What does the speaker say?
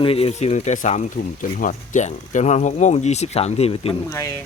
วิท MC ตั้งแต่ 3 ทุ่มจนฮอดแจ้ง จนฮอด 6 โมง 23 นาทีไปตื่น มันเมื่อย